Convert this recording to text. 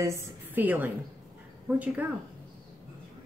Feeling. Where'd you go?